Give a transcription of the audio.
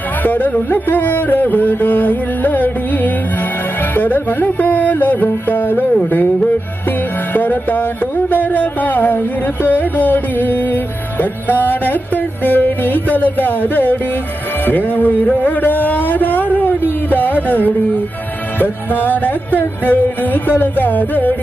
கடல் உள்ள போறவனா இல்லடி, கடல் மலை போலவும் காலோடு ஒட்டி கர தாண்டும் நரமாயிருப்பேனோடி. கண்ணான கண்ணே நீ கலங்காதடி, என் உயிரோட ஆதாரம் நீதானடி. கண்ணான கண்ணே நீ கலங்காதடி.